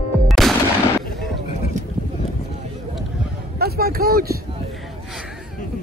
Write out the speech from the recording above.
That's my coach.